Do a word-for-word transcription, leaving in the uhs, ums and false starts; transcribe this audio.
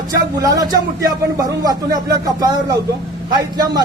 च्या गुलालाच्या मुठी आपण भरून वाहतून आपल्या कपाळावर लावतो. हा इथल्या.